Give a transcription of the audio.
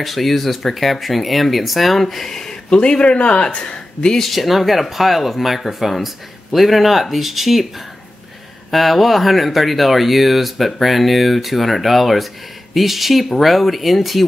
Actually use this for capturing ambient sound. Believe it or not, these, and I've got a pile of microphones. Believe it or not, these cheap, well, $130 used, but brand new, $200. These cheap Rode NT.